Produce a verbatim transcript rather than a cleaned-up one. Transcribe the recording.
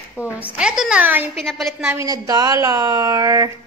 Tapos, eto na, yung pinapalit namin na dollar.